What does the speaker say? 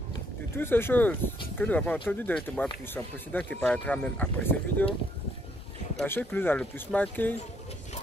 De toutes ces choses que nous avons entendues dans le témoignage puissant précédent qui paraîtra même après cette vidéo, la chose qui nous a le plus marqué,